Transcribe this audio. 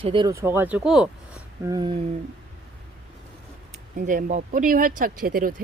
제대로 줘가지고 이제 뭐 뿌리 활착 제대로.